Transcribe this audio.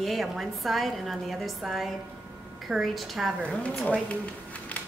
On one side, and on the other side, Courage Tavern. It's what you.